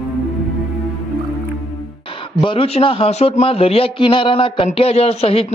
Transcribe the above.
ભરૂચના હાંસોટમાં દરિયા કિનારાના કંટિયાજાળ સહિત.